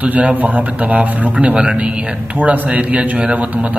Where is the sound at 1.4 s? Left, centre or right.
Right.